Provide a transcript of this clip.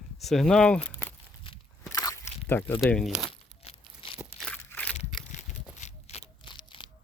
Сигнал. Так, а де він є?